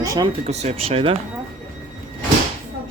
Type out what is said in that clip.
Szankę tylko sobie przejdę.